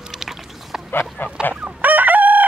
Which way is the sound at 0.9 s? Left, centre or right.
Left.